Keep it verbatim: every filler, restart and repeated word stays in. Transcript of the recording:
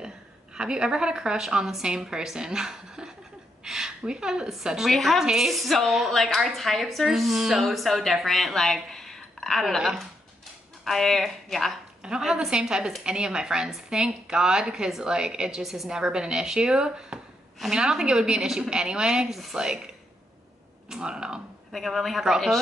Have you ever had a crush on the same person? We have such different We have tastes. So, like, our types are mm-hmm. so, so different. Like, I don't know. I, yeah. I don't have the same type as any of my friends. Thank God, because like it just has never been an issue. I mean, I don't think it would be an issue anyway, because it's like, I don't know. I think I've only had that